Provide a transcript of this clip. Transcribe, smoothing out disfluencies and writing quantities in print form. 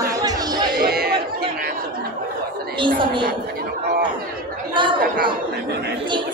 ที่ ทีมงานส่งประกวดเสน่ห์ มีเสน่ห์ อันนี้น้องอ้อม น่าหลงใหล จริง